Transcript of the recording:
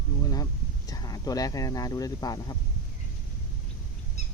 ดูนะครับ จะหาตัวแรกให้นานาดูได้หรือเปล่านะครับ